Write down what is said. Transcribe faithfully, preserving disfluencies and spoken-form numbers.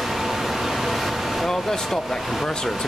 Now I'll go stop that compressor. It's